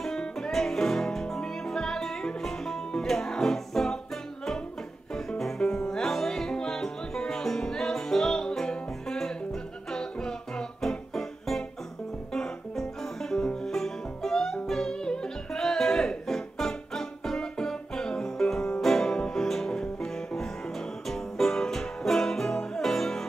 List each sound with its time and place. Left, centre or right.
0.0 s music: centre
5.4 s music: centre